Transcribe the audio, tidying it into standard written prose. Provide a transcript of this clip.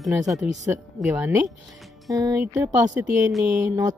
3.20 ගෙවන්නේ. ඊට පස්සේ තියෙන්නේ.